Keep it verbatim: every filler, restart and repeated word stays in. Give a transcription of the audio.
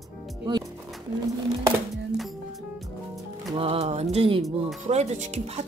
와, 완전히 뭐 후라이드 치킨 파.